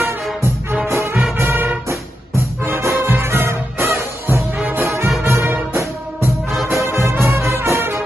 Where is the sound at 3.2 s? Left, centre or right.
Right.